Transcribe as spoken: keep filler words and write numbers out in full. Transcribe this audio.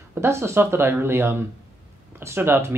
But that's the stuff that I really, um, that stood out to me.